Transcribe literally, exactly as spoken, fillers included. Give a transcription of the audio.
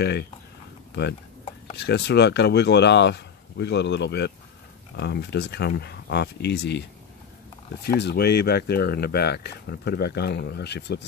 Okay, but just gotta sort of gotta wiggle it off, wiggle it a little bit. Um, if it doesn't come off easy. The fuse is way back there in the back. I'm gonna put it back on when I actually flip the